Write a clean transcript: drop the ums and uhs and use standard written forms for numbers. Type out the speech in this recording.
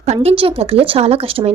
పండించే ప్రక్రియ చాలా కష్టమైనది.